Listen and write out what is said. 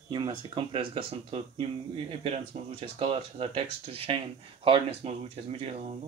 یِم ہسا کَمپرٛٮ۪س گژھن تہٕ یِم ایپیرَنس منٛز وٕچھ اَسہِ کَلَر چھِ آسان، ٹیکسچَر، شاین، ہارڈنٮ۪س منٛز وٕچھ اَسہِ مٹیٖریَلَن ہُنٛد۔